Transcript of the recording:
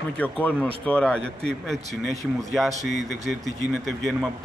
Και ο κόσμος τώρα, γιατί έτσι είναι, έχει μουδιάσει, δεν ξέρει τι γίνεται, βγαίνουμε από